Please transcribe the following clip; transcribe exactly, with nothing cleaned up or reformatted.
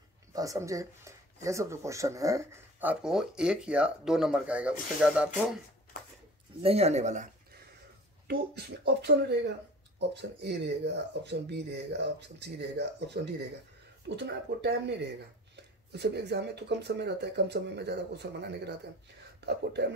बात समझे? ये सब जो क्वेश्चन है आपको एक या दो नंबर का आएगा, उससे ज़्यादा आपको नहीं आने वाला है। तो इसमें ऑप्शन रहेगा, ऑप्शन ए रहेगा, ऑप्शन बी रहेगा, ऑप्शन सी रहेगा, ऑप्शन डी रहेगा, तो उतना आपको टाइम नहीं रहेगा। वैसे भी एग्जाम में तो कम समय रहता है, कम समय में ज़्यादा क्वेश्चन बनाने का रहता है, तो आपको टाइम।